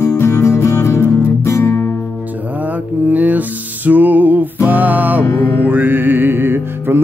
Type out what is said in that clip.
Darkness so far away from